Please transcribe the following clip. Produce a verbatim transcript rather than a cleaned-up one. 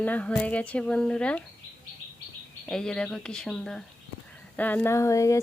রান্না হয়ে গেছে বন্ধুরা, এই যে দেখো কি সুন্দর রান্না হয়ে গেছে।